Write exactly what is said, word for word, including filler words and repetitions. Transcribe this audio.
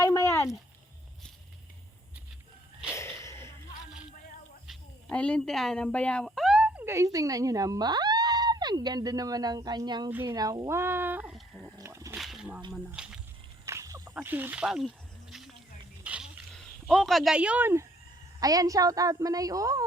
Ay, Mayan. Ay, lintian, ang bayaw. Ah, guys, tingnan nyo naman. Ang ganda naman ng kanyang ginawa. Oo, oh, mama na. Napakasipag. Oh, kagayon. Ayan, shout out Manay. Oh.